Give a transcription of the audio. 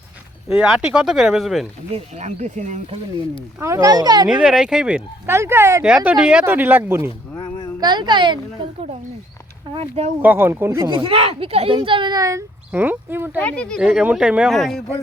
এই আটি কত করে বেচবেন? আমি বেশি না, আমি খাবেন। ও, নিজেরাই খাইবেন? কালকে। এতটি এতটি লাগবো নি? কালকে আমার দাও। কখন, কোন সময়? বিকাল ইম যাবে না। হুম, এমন টাইমে। এমন টাইমে।